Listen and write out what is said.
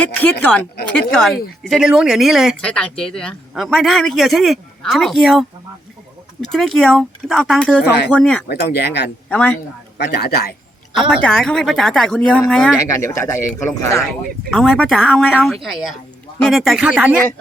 คิดก่อน คิดก่อนเดี๋ยวจะได้ล้วงเดี๋ยวนี้เลย ใช้ตังค์เจ๊ด้วยนะ เออไม่ได้ไม่เกี่ยวฉันดิฉันไม่เกี่ยวฉันไม่เกี่ยวฉันต้องเอาตังค์เธอสองคนเนี่ย ไม่ต้องแย้งกัน ทำไม ป้าจ๋าจ่าย เอาป้าจ๋าเขาให้ป้าจ๋าจ่ายคนเดียวทำไงอะ ไม่ต้องแย้งกันเดี๋ยวป้าจ๋าจ่ายเองเขาลำคาญ เอาไงป้าจ๋าเอาไงเอา ให้ใครอ่ะ เนี่ยจ่ายข้าวจานเนี้ย